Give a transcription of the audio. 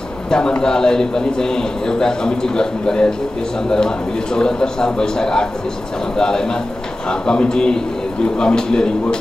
शिक्षा मन्त्रालयले पनि चाहिँ एउटा कमिटी गठन गरेको थियो। त्यस सन्दर्भमा हामीले 74 साल वैशाख 8 गते शिक्षा मन्त्रालयमा कमिटीले रिपोर्ट।